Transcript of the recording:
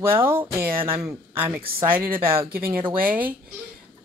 Well, and I'm excited about giving it away.